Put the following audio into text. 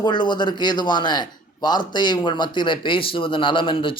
கொள்ளுவதற்கு ஏதுவான வார்த்தையை உங்கள் மத்தியிலே பேசுவது நலம் என்று.